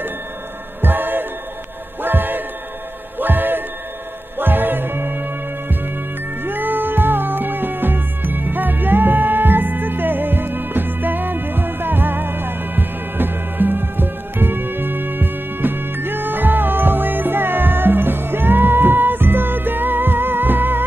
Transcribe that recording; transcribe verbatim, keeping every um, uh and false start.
Wait, wait, wait, wait. You'll always have yesterday standing by. You'll always have yesterday.